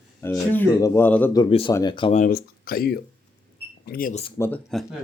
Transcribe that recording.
Evet, Şimdi şurada bu arada dur bir saniye, kameramız kayıyor. Niye bu sıkmadı? Heh.